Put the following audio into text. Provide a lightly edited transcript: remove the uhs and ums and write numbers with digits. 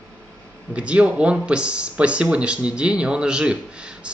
Где он по сегодняшний день, он и жив.